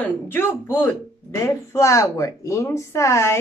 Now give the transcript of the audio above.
You put the flower inside.